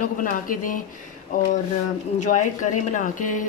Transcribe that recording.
को बना के दें और इंजॉय करें बना के।